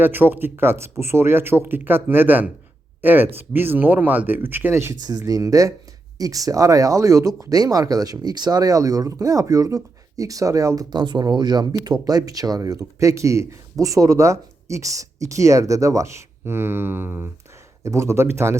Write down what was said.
Çok dikkat. Bu soruya çok dikkat. Neden? Evet, biz normalde üçgen eşitsizliğinde x'i araya alıyorduk. Değil mi arkadaşım? X'i araya alıyorduk. Ne yapıyorduk? X'i araya aldıktan sonra hocam bir toplayıp bir çıkarıyorduk. Peki bu soruda x iki yerde de var. Burada da bir tane.